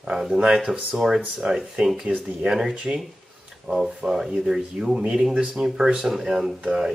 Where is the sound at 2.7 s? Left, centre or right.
Right.